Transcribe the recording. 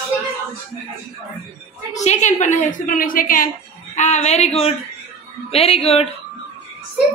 Shake hand பண்ணு Subramaniam, shake hand. Very good, very good.